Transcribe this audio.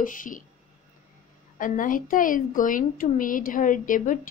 Joshi. Anahita is going to make her debut